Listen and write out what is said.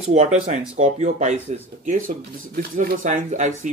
Water sign, Scorpio, Pisces. Okay, so this is the signs I see.